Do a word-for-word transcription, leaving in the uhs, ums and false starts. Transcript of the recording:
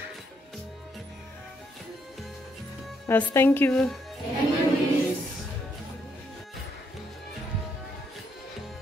Has, thank you.